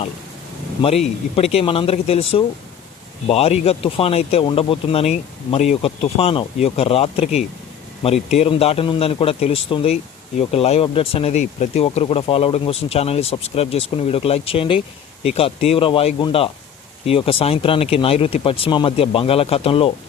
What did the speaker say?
మరి ఇప్పటికే మనందరికీ తెలుసు భారీగా తుఫాన్ అయితే ఉండబోతుందని, మరి ఈ యొక్క తుఫాను ఈ యొక్క రాత్రికి మరి తీరం దాటనుందని కూడా తెలుస్తుంది. ఈ యొక్క లైవ్ అప్డేట్స్ అనేది ప్రతి ఒక్కరు కూడా ఫాలో అవడం కోసం ఛానల్ని సబ్స్క్రైబ్ చేసుకుని వీడియోకి లైక్ చేయండి. ఇక తీవ్ర వాయుగుండా ఈ యొక్క సాయంత్రానికి నైరుతి పశ్చిమ మధ్య బంగాళాఖాతంలో.